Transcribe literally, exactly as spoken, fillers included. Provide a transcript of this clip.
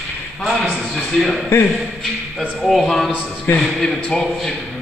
Harnesses just here. That's all harnesses. You can even talk to people.